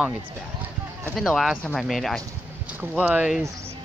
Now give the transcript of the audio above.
It's bad. I think the last time I made it, I think was.